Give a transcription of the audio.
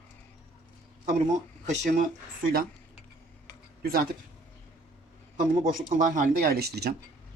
Hamurumu kaşığımı suyla düzeltip hamurumu boşluklar halinde yerleştireceğim.